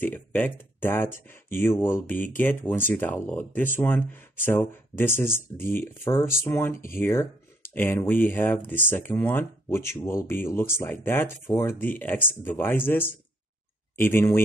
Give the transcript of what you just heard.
The effect that you will be get once you download this one. So this is the first one here, and we have the second one, which will be looks like that for the X devices. Even we